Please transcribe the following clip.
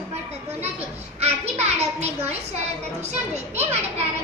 સફળ થતો નથી. આથી બાળકને ગણિત સરળતાથી સમજાય તે માટે પ્રારંભિક.